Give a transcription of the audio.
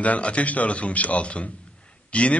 Ateşle arıtılmış altın, giyinip.